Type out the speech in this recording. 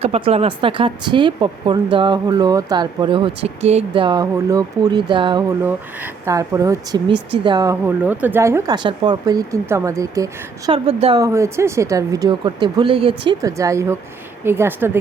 পাতলা নাস্তা খাচ্ছি, পপকর্ন দেওয়া হলো, তারপরে হচ্ছে কেক দেওয়া হলো, পুরি দেওয়া হলো, তারপরে হচ্ছে মিষ্টি দেওয়া হলো। তো যাই হোক, আসার পরপরই কিন্তু আমাদেরকে শরবত দেওয়া হয়েছে, সেটার ভিডিও করতে ভুলে গেছি। তো যাই হোক, এই গাছটা।